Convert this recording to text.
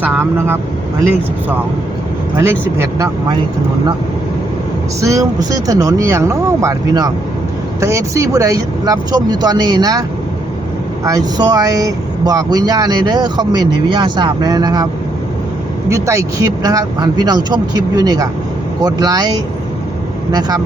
3นะครับ หมายเลข 12 หมายเลข 11เนาะหมายเลขถนนเนาะ ซื้อถนนนี่อย่างเนาะบาทพี่น้อง แต่ FC ผู้ใดรับชมอยู่ตอนนี้นะ ซอยบอกวิญญาณในเด้อคอมเมนต์ให้วิญญาทราบแน่นะครับ อยู่ใต้คลิปนะครับหันพี่น้องชมคลิปอยู่นี่ก็กดไลค์ นะครับ